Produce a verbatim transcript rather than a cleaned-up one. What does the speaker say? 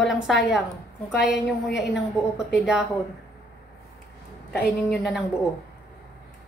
Walang sayang. Kung kaya nyo nguyain ng buo pati dahon, kainin nyo na ng buo.